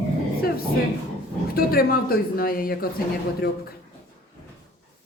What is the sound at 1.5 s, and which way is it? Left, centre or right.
Speech, left.